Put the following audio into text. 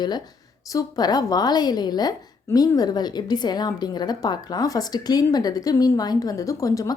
சூப்பராக வாழை இலையில் மீன் வறுவல் எப்படி செய்யலாம் அப்படிங்கிறத பார்க்கலாம். ஃபஸ்ட்டு க்ளீன் பண்ணுறதுக்கு மீன் வாங்கிட்டு வந்ததும் கொஞ்சமாக